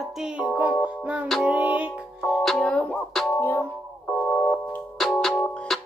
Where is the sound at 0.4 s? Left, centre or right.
Centre.